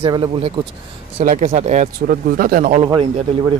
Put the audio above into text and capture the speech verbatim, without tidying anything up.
Available है कुछ सिलाई के साथ at Surat Gujarat and all over India delivery.